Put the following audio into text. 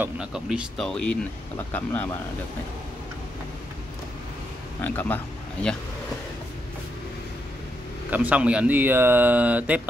Cổng là cổng digital in này, các bác cắm là mà được này. Đấy, cắm vào đấy nhá. Cắm xong mình ấn đi tape.